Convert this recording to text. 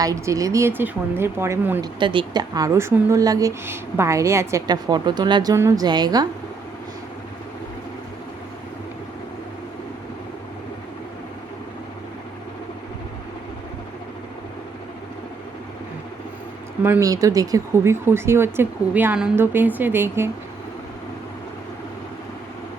Light জ্বেলে দিয়েছে। সন্ধ্যের পরে মন্দিরটা দেখতে আরও সুন্দর লাগে। বাইরে আছে একটা ফটো তোলার জন্য জায়গা। আমার মেয়ে তো দেখে খুবই খুশি হচ্ছে, খুবই আনন্দ পেয়েছে দেখে।